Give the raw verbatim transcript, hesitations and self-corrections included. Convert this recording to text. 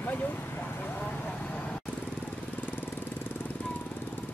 Mấy chú?